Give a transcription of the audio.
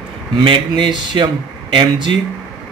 Magnesium Mg.